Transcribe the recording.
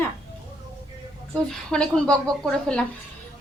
তো অনেকক্ষণ বক বক করে ফেললাম।